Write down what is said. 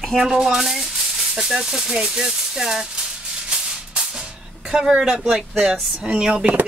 handle on it, but that's okay. Just cover it up like this and you'll be